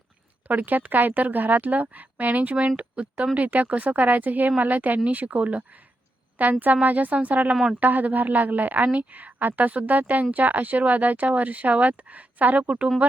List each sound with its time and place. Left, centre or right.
0.4 s a woman's voice: right
7.5 s speech: centre
7.8 s a woman's voice: right